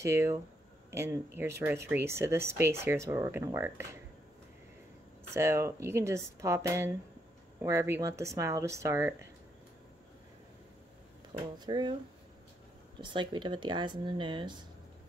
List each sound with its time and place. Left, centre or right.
0.0 s speech: centre
5.3 s speech: centre
11.5 s speech: centre
13.0 s speech: centre